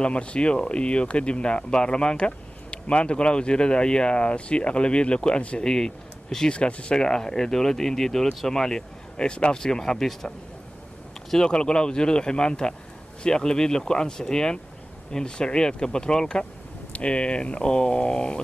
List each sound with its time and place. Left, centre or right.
0.0 s speech: left
11.3 s speech: centre